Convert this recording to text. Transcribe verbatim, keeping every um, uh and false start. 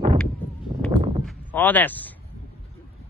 そうです。